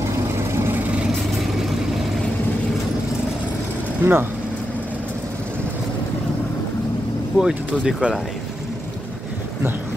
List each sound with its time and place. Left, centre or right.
0.5 s vehicle: right
4.0 s speech: right
7.3 s speech: centre